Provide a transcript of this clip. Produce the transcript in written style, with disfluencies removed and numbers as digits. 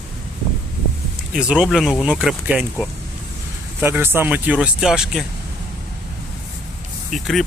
І зроблено воно крепкенько. Так же саме ті розтяжки. І кріп.